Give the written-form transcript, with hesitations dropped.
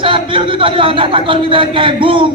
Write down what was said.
বিরোধী দলীয় নেতা কর্মীদেরকে গুম।